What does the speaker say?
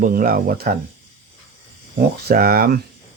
บิ่งเล่าว่าท่าน63